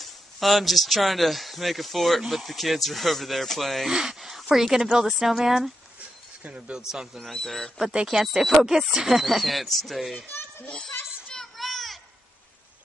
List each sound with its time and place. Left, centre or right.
0.0 s speech: centre
3.9 s speech: centre
4.2 s a sound: centre
5.2 s speech: centre
6.4 s speech: right
6.8 s speech: centre
7.4 s speech: centre
7.9 s speech: right
8.2 s speech: centre
11.5 s a sound: centre